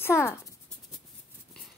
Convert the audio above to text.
Sağ.